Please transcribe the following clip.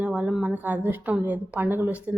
వాళ్ళం. మనకు అదృష్టం లేదు. పండుగలు వస్తే.